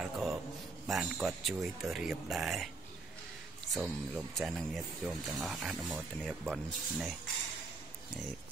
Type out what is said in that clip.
ក៏បានគាត់ជួយទៅរៀបដែរ។ សូមលោកម្ចាស់និងញាតិញោមទាំងអស់អនុមោទនាបុណ្យនេះ។